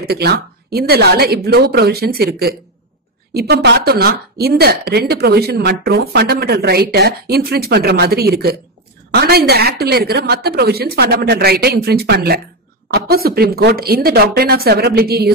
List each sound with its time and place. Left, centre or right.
0.0 s speech: right